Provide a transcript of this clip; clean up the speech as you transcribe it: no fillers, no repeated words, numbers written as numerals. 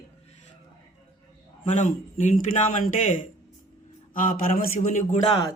మనం నింపినామంటే ఆ పరమశివునికి కూడా.